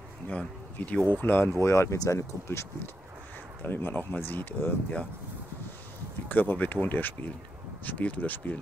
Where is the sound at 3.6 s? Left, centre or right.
Left.